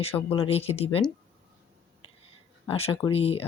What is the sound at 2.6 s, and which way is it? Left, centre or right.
Speech, left.